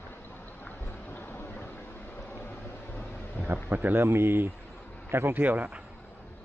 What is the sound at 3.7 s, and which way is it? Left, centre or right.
Speech, right.